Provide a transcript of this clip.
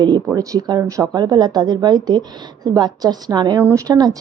বেরিয়ে পড়েছি, কারণ সকালবেলা তাদের বাড়িতে বাচ্চার স্নানের অনুষ্ঠান আছে।